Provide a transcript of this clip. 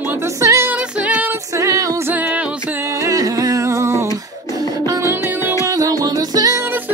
Want the sound, sound, sound, sound, sound. I don't need the words, I want the sound.